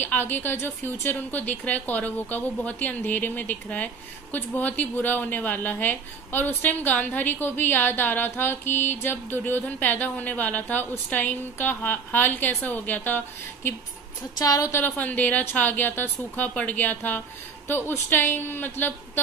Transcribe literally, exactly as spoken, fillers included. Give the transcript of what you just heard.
आगे का जो फ्यूचर उनको दिख रहा है कौरवों का, वो बहुत ही अंधेरे में दिख रहा है, कुछ बहुत ही बुरा होने वाला है। और उस टाइम गांधारी को भी याद आ रहा था कि जब दुर्योधन पैदा होने वाला था उस टाइम का हा, हाल कैसा हो गया था कि चारों तरफ अंधेरा छा गया था, सूखा पड़ गया था। तो उस टाइम मतलब तब।